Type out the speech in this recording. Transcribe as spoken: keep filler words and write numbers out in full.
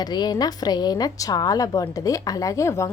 Curry అయినా fry అయినా చాలా బాగుంటుంది. అలాగే.